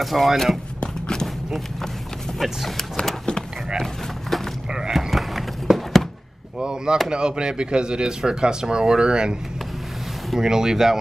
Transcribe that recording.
That's all I know. It's all right. All right. Well, I'm not going to open it because it is for a customer order, and we're going to leave that one.